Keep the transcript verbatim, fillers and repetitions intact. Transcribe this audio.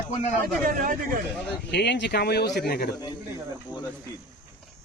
हे यांची कामं व्यवस्थित नाही करत. बोर असतील.